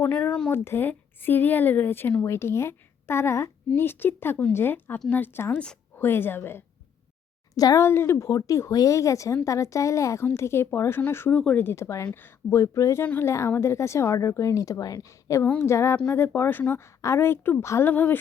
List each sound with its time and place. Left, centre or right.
0.0 s speech: left
7.5 s speech: left
7.8 s speech: left
8.3 s speech: left
11.3 s speech: centre
11.6 s speech: left
12.5 s speech: left
17.8 s speech: left